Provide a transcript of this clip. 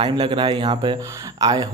Time लग रहा है यहाँ पे आए।